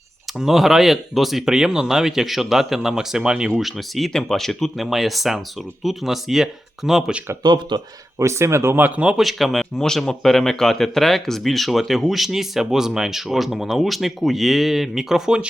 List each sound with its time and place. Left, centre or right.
0.3 s speech: centre
3.6 s speech: centre
8.2 s speech: right
8.9 s speech: right
9.1 s speech: centre